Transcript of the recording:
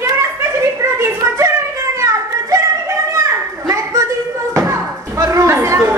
È una specie di ipnotismo, giurami che non è altro, giurami che non è altro! Ma è ipnotismo no! Ma